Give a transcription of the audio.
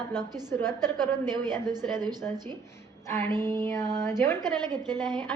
ब्लॉगची सुरुवात तर करून देऊया दुसऱ्या दिवसाची. आणि जेवण करायला घेतलेलं आहे.